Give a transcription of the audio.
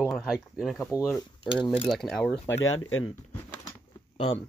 On a hike in a couple of, or maybe like an hour with my dad, and